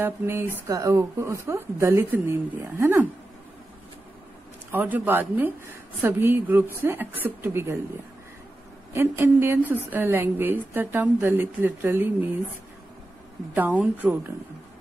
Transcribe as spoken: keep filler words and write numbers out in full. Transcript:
अपने इसका उसको दलित नेम दिया है ना, और जो बाद में सभी ग्रुप्स ने एक्सेप्ट भी कर लिया। In Indian language the term Dalit literally means downtrodden.